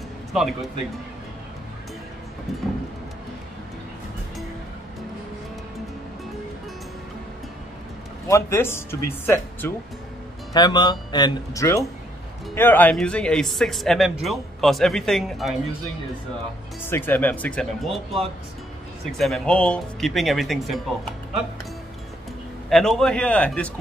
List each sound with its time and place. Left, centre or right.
0.3 s speech: centre
8.3 s speech: centre
16.9 s speech: centre
19.1 s speech: centre
22.7 s speech: centre